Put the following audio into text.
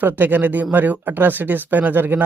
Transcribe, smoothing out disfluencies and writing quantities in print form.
ప్రత్యేక నిధి మరియు అట్రాసిటీస్ పైన జరిగిన.